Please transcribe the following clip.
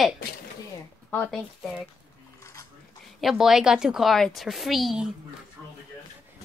Here. Oh, thanks, Derek. Yeah, boy, I got two cards for free.